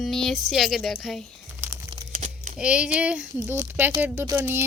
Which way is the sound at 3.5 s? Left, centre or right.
Right.